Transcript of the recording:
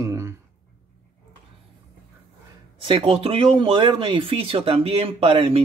Se construyó un moderno edificio también para el